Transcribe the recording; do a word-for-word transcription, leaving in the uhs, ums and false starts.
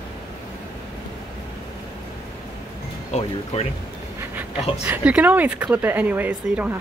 Oh, you're recording? Oh, sorry. You can always clip it anyway, so you don't have